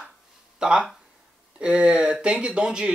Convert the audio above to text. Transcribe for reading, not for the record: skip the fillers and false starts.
tá? Tem guidão de